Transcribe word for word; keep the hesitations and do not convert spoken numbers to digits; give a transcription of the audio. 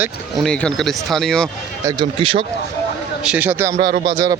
উনি এখানকার স্থানীয় একজন কৃষক। সেই সাথে আমরা আরও বাজার।